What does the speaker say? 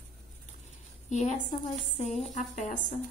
E essa vai ser a peça.